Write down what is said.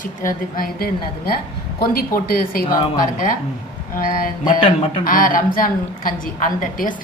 இது என்னதுங்க, கொந்தி போட்டு செய்வாங்க பாருங்க. மட்டன். ரம்ஜான் கஞ்சி அந்த டேஸ்ட்.